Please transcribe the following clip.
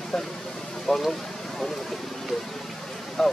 បងនោះបងនោះ។